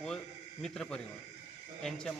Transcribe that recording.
व मित्रपरिवार यांच्या.